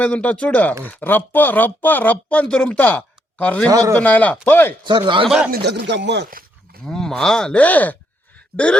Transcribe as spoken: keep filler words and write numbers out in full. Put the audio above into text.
మీద ఉంటా చూడు, రప్ప రప్ప రప్ప అని తురుముతా. కర్రీ మొద్దు నాయలా పోయ్. సార్, రాను సార్ నీ దగ్గరికి అమ్మా. అమ్మా లే. డైరెక్ట్.